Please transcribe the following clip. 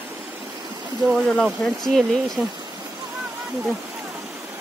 ꯖꯣꯔ ꯖꯣꯔ ꯂꯥꯎ ꯐꯖꯅ ꯆꯦꯜꯂꯤ ꯏꯁꯤꯡ꯫ ꯑꯗꯨ꯫